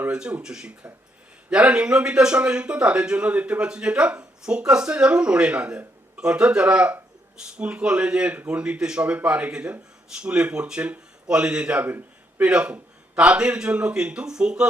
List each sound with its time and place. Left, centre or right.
0.1 s a man's voice: centre
11.8 s speech: right
12.4 s a man's voice: centre